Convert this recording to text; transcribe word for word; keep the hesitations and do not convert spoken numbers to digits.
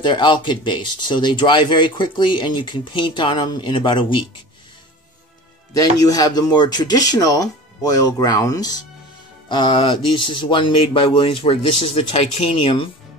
They're alkyd based, so they dry very quickly and you can paint on them in about a week. Then you have the more traditional oil grounds. Uh, this is one made by Williamsburg. This is the titanium.